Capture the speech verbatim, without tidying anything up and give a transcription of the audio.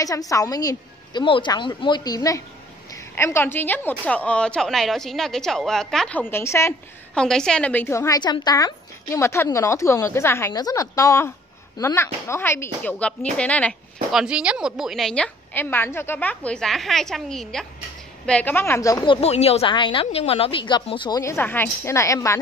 Hai trăm sáu mươi nghìn. Cái màu trắng môi tím này. Em còn duy nhất một chậu, uh, chậu này, đó chính là cái chậu uh, cát hồng cánh sen. Hồng cánh sen này bình thường hai trăm tám mươi, nhưng mà thân của nó thường là cái giả hành nó rất là to, nó nặng, nó hay bị kiểu gập như thế này này. Còn duy nhất một bụi này nhá, em bán cho các bác với giá hai trăm nghìn nhá. Về các bác làm giống, một bụi nhiều giả hành lắm nhưng mà nó bị gập một số những giả hành nên là em bán.